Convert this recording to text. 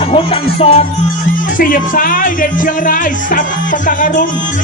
คนต่างศอก เสียบซ้ายเด่นเชียงรายสับปะตะการุณ